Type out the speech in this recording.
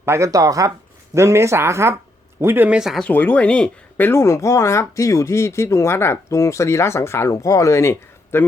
ไปกันต่อครับ เดือนเมษาครับอุ้ยเดือนเมษาสวยด้วยนี่ เป็นรูปหลวงพ่อนะครับ ที่อยู่ที่ตรงวัดอ่ะตรงสรีระสังขารหลวงพ่อเลยนี่จะ